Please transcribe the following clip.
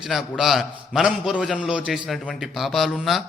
కూడా మనం పూర్వజన్మలో చేసినటువంటి పాపాలున్నా.